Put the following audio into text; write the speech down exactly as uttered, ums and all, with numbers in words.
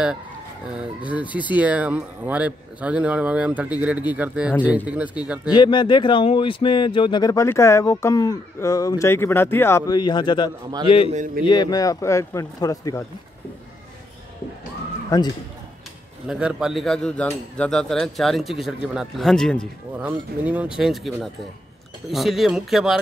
जैसे सीसी है, हम हमारे सार्वजनिक निर्माण विभाग में हम थर्टी ग्रेड की करते हैं, छः इंच थिकनेस की करते हैं। ये मैं देख रहा हूँ इसमें जो नगर पालिका है वो कम ऊंचाई की बनाती है, आप यहाँ ज़्यादा। ये ये मैं आप एक मिनट थोड़ा सा दिखा दूँ। हाँ जी, नगर पालिका जो ज़्यादातर है चार इंच की सड़कें बनाती है। हाँ जी हाँ जी, और हम मिनिमम छः इंच की बनाते हैं। तो इसीलिए मुख्य मार्ग।